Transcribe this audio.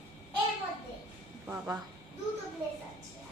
এর মধ্যে বাবা, দুটো প্লেস আছে।